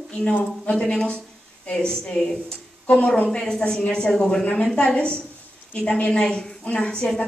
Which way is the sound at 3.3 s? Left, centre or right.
Centre.